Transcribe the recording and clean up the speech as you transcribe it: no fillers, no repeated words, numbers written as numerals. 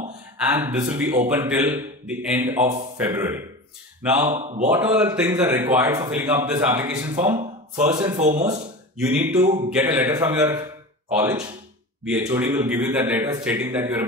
And this will be open till the end of February. Now, what all the things are required for filling up this application form? First and foremost, you need to get a letter from your college. The HOD will give you that letter stating that you are a